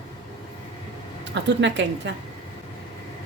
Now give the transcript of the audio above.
А тут м'якеньке.